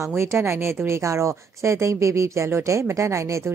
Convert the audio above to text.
ငွေတတ်နိုင်တဲ့သူတွေကတော့ 10 သိန်းပေးပြီးပြန်လွတ်တယ်၊ မတတ်နိုင်တဲ့သူ